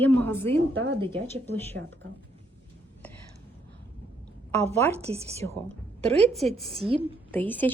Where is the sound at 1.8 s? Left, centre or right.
Right.